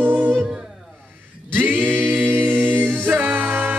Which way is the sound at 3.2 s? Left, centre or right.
Right.